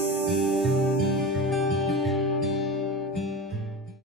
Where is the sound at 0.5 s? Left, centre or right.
Centre.